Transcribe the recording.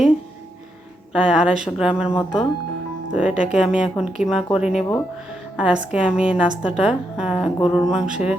প্রায় 250 গ্রামের মতো। তো এটাকে আমি এখন কিমা করে নেব। আর আজকে আমি নাস্তাটা গরুর মাংসের।